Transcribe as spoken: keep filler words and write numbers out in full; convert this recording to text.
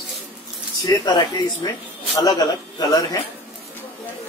छह तरह के इसमें अलग अलग कलर हैं।